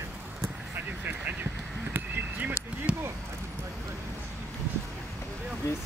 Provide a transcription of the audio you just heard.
Один, один. Дима, Нику. Весь.